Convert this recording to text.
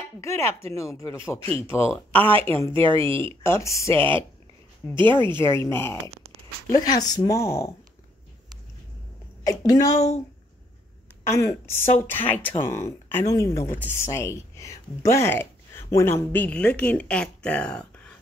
Good afternoon, beautiful people. I am very upset, very, very mad. Look how small. You know, I'm so tight-tongued. I don't even know what to say. But when I'm be looking at the